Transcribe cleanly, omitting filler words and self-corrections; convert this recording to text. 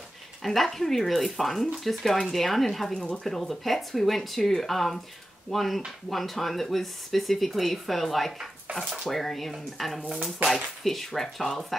And that can be really fun, just going down and having a look at all the pets. We went to one time that was specifically for like aquarium animals, like fish, reptiles, that